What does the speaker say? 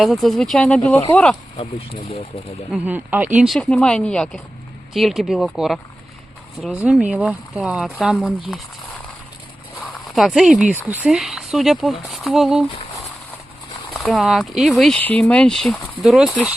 Це звичайна білокора? Обычная белокора, да. Угу. А інших немає ніяких. Тільки білокора. Зрозуміло. Так, там он є. Так, це гібіскуси, судя по стволу. Так, і вищі, і менші, доросліші.